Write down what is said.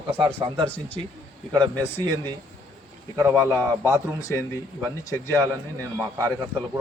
ఒకసారి సందర్శించి ఇక్కడ మెస్సీ ఏంది, ఇక్కడ వాళ్ళ బాత్రూమ్స్ ఏంది, ఇవన్నీ చెక్ చేయాలని నేను మా కార్యకర్తలు కూడా.